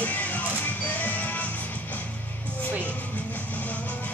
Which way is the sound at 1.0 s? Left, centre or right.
Left.